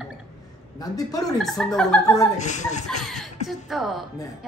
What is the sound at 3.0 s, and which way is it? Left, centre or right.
Speech, centre.